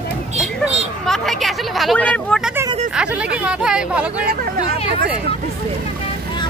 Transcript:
মাথায় কি আসলে ভালো করে বোটা দেখা যাচ্ছে? আসলে কি মাথায় ভালো করে ঢুকতেছে?